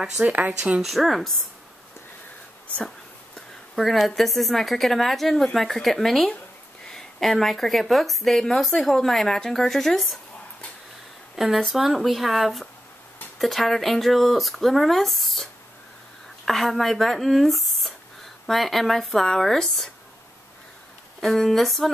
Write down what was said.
Actually, I changed rooms. So, this is my Cricut Imagine with my Cricut Mini and my Cricut books. They mostly hold my Imagine cartridges. In this one, we have the Tattered Angels Glimmermist. I have my buttons, and my flowers. And then this one